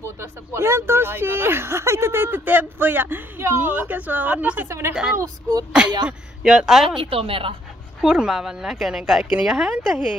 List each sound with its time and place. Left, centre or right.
0.0 s speech: right
4.6 s a woman's voice: right
5.7 s speech: centre
7.0 s a woman's voice: right
8.0 s speech: centre